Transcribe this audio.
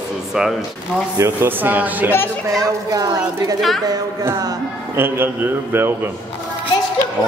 Sabe? Nossa, eu tô assim achando. Brigadeiro belga, brigadeiro belga. Brigadeiro belga. Deixa que eu